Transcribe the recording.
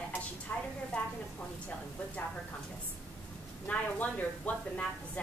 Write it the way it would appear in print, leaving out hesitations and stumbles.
As she tied her hair back in a ponytail and whipped out her compass. Naya wondered what the map possessed.